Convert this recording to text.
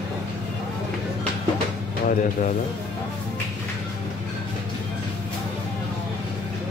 غالي هذا.